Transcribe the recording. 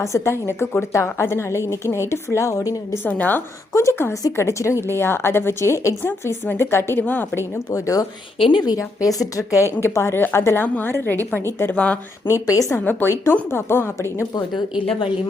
காசு தான் எனக்கு கொடுத்தான். அதனால இன்னைக்கு நைட்டு ஃபுல்லாக ஓடினு சொன்னால் கொஞ்சம் காசு கிடைச்சிடும் இல்லையா, அதை வச்சு எக்ஸாம் ஃபீஸ் வந்து கட்டிடுவான் அப்படின்னு போதும். என்ன வீரா பேசிட்டு இருக்க, இங்கே பாரு அதெல்லாம் மாற ரெடி பண்ணி தருவான், நீ பேசாமல் போய் தூங்கு பார்ப்போம் அப்படின்னு போதும். இல்லை வள்ளி.